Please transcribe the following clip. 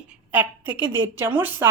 1 থেকে 1.5 চামচ।